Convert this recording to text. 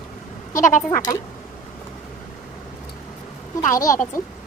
हे डब्याचं झाकण, ही डायरी आहे त्याची.